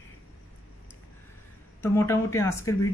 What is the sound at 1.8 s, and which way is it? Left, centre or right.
Speech, centre.